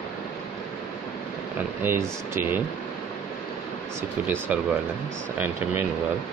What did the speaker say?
An HD security surveillance and a manual.